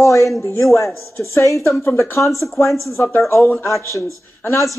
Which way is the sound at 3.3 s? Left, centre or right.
Left.